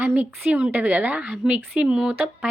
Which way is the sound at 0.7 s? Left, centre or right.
Right.